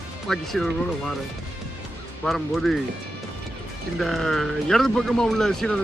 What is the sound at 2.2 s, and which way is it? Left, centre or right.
Speech, centre.